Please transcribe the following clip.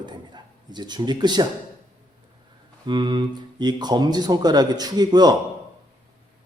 됩니다. 이제 준비 끝이야. 이 검지 손가락이 축이고요.